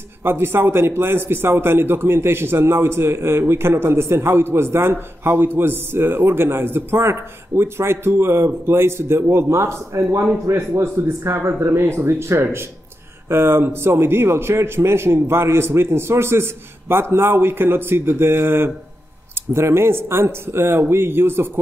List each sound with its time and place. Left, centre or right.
0.2 s a man's voice: right